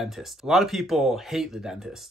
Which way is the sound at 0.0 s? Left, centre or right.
Centre.